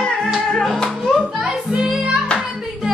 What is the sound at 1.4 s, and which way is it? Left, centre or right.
Music, centre.